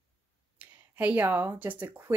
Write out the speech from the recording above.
Hey y'all, just a quick